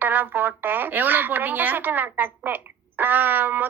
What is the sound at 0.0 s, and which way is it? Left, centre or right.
A woman's voice, right.